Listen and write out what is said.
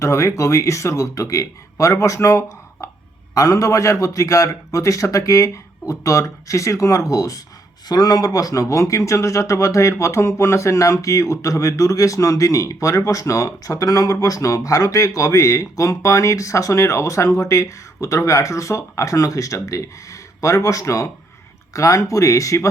উত্তর হবে কবি ঈশ্বর গুপ্তকে। পরের প্রশ্ন, আনন্দবাজার পত্রিকার প্রতিষ্ঠাতাকে? উত্তর শিশির কুমার ঘোষ। 16 নম্বর প্রশ্ন, বঙ্কিমচন্দ্র চট্টোপাধ্যায়ের প্রথম উপন্যাসের নাম কি? উত্তর হবে দুর্গেশ নন্দিনী। পরের প্রশ্ন, 17 নম্বর প্রশ্ন, ভারতে কবে কোম্পানির শাসনের অবসান ঘটে? উত্তর হবে 1858 খ্রিস্টাব্দে। পরের প্রশ্ন, কানপুরে।